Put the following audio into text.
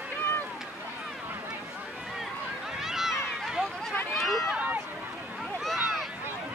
No, they're trying to move it out so they can't get it.